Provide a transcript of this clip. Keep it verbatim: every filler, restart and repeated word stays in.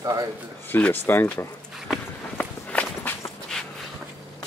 Sì, è stanco.